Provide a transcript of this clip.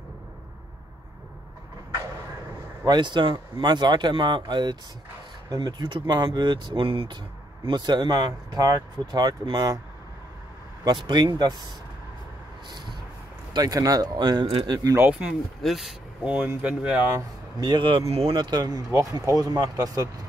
Weißt du, man sagt ja immer, als wenn du mit YouTube machen willst und musst ja immer Tag für Tag immer was bringen, dass dein Kanal im Laufen ist. Und wenn du ja mehrere Monate, Wochen Pause machst, dass das